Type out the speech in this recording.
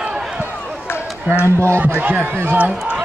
Ground ball by Jeff Izzo.